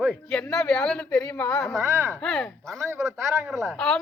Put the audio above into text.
என்ன வேலைன்னு தெரியுமா? ஆமா, பணம் இவ்வளவு தாராங்கல்ல.